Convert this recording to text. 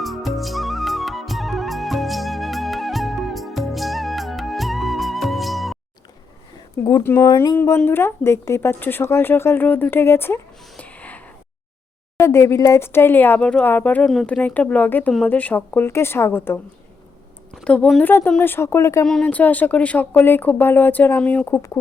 Good morning বন্ধুরা, দেখতেই পাচ্ছ সকাল সকাল রোদ উঠে গেছে। দেবী লাইফস্টাইলে আবারও নতুন একটা ব্লগে তোমাদের সকলকে স্বাগত। তো বন্ধুরা, তোমরা সকলে কেমন আছো? আশা করি সকলেই খুব ভালো আছো, আর আমিও খুব খুব।